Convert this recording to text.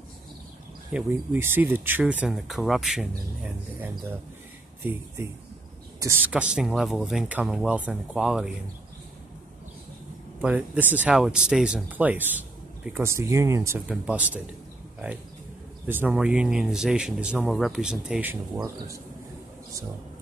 Yeah, we see the truth and the corruption and the disgusting level of income and wealth inequality. But this is how it stays in place, because the unions have been busted, right? There's no more unionization. There's no more representation of workers. So.